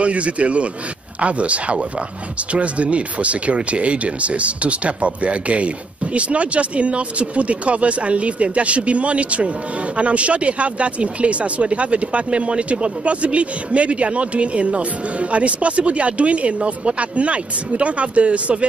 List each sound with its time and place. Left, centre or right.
0.0 s speech: right